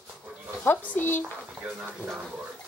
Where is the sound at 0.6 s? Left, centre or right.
Left.